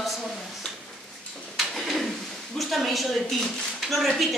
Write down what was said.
As ondas. Gústame iso de ti, non repites.